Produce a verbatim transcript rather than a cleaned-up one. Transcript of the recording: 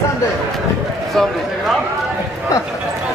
Sunday. Sunday.